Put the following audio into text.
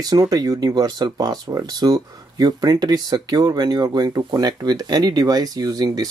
It's not a universal password. So your printer is secure when you are going to connect with any device using this.